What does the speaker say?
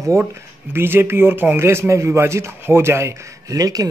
Vote BJP और कांग्रेस में विभाजित हो जाए। लेकिन।